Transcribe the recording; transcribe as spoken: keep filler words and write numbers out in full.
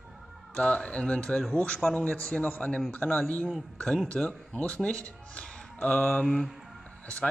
Da eventuell Hochspannung jetzt hier noch an dem Brenner liegen könnte, muss nicht. Ähm, es reicht.